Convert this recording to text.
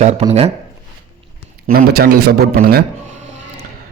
Share பண்ணுங்கள். நம்ம சேனலுக்கு சப்போர்ட் பண்ணுங்கள்.